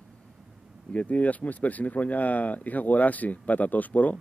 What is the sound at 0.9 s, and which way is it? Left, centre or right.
Speech, left.